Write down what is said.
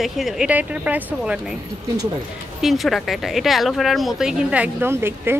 দেখিয়ে দেবো। এটার প্রাইস তো বলেন নাই। 300 টাকা। 300 টাকা এটা। এটা অ্যালোভেরার মতোই কিন্তু একদম দেখতে।